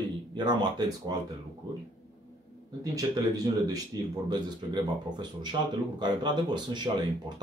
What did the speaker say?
Eram atenți cu alte lucruri, în timp ce televiziunile de știri vorbesc despre greva profesorilor și alte lucruri care, într-adevăr, sunt și ale importante.